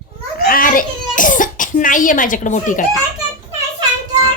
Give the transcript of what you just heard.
अरे, नाहीये माझ्याकडे मोठी काठी.